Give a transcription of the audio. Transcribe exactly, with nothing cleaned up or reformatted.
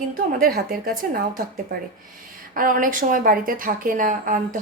কিন্তু আমাদের হাতের কাছে নাও থাকতে পারে, আর অনেক সময় বাড়িতে থাকে না, আনতে।